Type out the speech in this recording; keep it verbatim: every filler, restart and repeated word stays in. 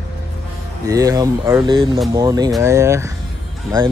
ये हम early in the morning आए हैं, नाइन।